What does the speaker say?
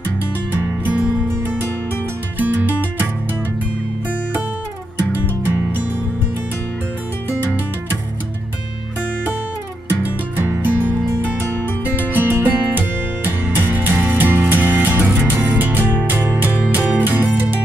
(no speech)